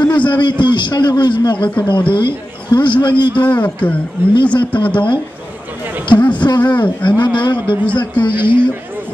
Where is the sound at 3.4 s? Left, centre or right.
Centre.